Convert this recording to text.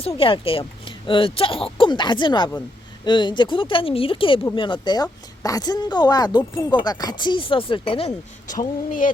소개할게요. 조금 낮은 화분. 이제 구독자님이 이렇게 보면 어때요? 낮은 거와 높은 거가 같이 있었을 때는 정리에.